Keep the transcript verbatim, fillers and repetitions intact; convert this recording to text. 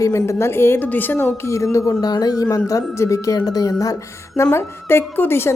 എന്തെന്നാൽ ഏത് ദിശ നോക്കി ഇരുന്നു കൊണ്ടാണ് ഈ മന്ത്രം ജപിക്കേണ്ടത് എന്നാൽ നമ്മൾ തെക്കു ദിശ.